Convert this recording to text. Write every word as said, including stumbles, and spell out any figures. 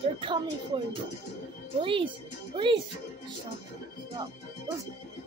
They're coming for you. Please, please, stop, stop.